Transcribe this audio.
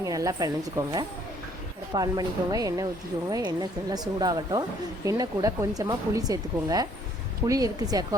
நீங்கள் நல்லா பிணைஞ்சிக்கோங்க. அடுப்பு ஆன் பண்ணிக்கோங்க. எண்ணெய் ஊற்றிக்கோங்க. எண்ணெய் நல்லா சூடாகட்டும். எண்ணெய் கூட கொஞ்சமாக புளி சேர்த்துக்கோங்க. புளி எதுக்கு சேர்க்கோம்?